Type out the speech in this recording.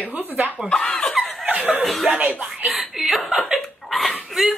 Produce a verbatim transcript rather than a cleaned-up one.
Who's that one? These